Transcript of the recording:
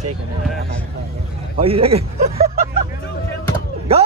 Shaking, man. I'm not even playing, bro. Oh, you shaking? Go!